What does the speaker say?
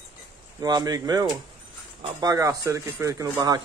De um amigo meu. A bagaceira que fez aqui no barraquinho.